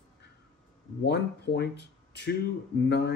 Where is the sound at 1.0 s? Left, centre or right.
Left.